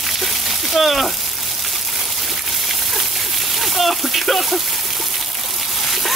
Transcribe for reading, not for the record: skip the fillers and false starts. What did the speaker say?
Oh God!